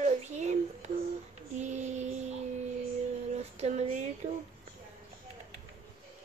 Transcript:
Lo tiempo di lo stemma di YouTube.